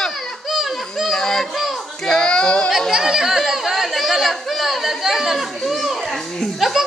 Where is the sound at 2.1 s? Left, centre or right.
Centre.